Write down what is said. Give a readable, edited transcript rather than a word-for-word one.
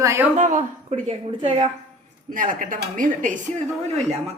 അയ്യോ. എന്നാ വാ, കുടിക്കാം, കുടിച്ചേക്കാം. ഒന്ന് ഇളക്കട്ടെ മമ്മി, ടേസ്റ്റ് ചെയ്ത് പോലും ഇല്ല.